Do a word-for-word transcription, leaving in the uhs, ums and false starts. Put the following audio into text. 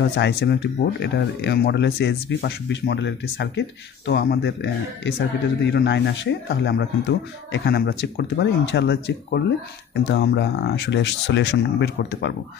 হচ্ছে আইসিএম একটি বোর্ড, এটার মডেল হচ্ছে এসবি পাঁচশো বিশ মডেলের একটি সার্কিট। তো আমাদের এই সার্কিটে যদি জিরো নাইন আসে তাহলে আমরা কিন্তু এখানে আমরা চেক করতে পারি। ইনশাআল্লাহ চেক করলে কিন্তু আমরা আসলে সলিউশন বের করতে পারবো।